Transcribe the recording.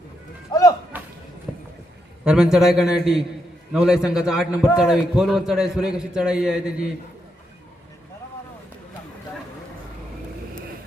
दरम्यान चढाई करण्यासाठी नवलाई संघाचा 8 नंबर चढाई, खोलवर चढाई, सुरेख अशी चढाई आहे त्याची.